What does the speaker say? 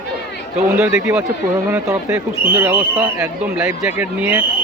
তো বন্ধুরা দেখতেই পাচ্ছ প্রশাসনের তরফ থেকে খুব সুন্দর ব্যবস্থা, একদম লাইফ জ্যাকেট নিয়ে।